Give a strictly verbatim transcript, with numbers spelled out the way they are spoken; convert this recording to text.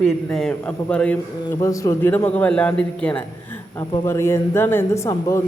പിന്നെ അപ്പോൾ പറയും, അപ്പോൾ ശ്രുതിയുടെ മുഖം വല്ലാണ്ടിരിക്കുകയാണ്. അപ്പോൾ പറയും, എന്താണ്, എന്ത് സംഭവം?